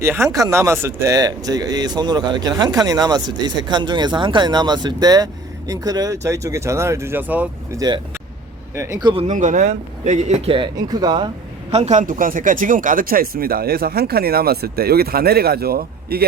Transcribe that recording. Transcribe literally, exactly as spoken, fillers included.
이 한 칸 남았을 때, 저희가 이 손으로 가리키는 한 칸이 남았을 때, 이 세 칸 중에서 한 칸이 남았을 때 잉크를 저희 쪽에 전화를 주셔서 이제 예, 잉크 붓는 거는 여기 이렇게 잉크가 한 칸, 두 칸, 세 칸 지금 가득 차 있습니다. 그래서 한 칸이 남았을 때 여기 다 내려가죠. 이게.